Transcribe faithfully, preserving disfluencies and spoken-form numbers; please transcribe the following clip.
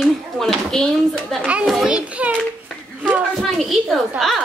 One of the games that we play. And we can. You are trying to eat those up.